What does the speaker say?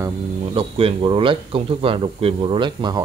độc quyền của Rolex, công thức vàng độc quyền của Rolex mà họ.